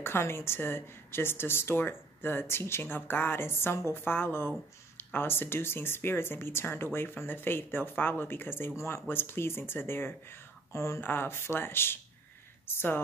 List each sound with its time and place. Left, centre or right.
0.0 s speech: left
11.0 s speech: left